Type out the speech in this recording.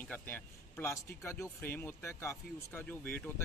करते हैं। प्लास्टिक का जो फ्रेम होता है काफ़ी उसका जो वेट होता है।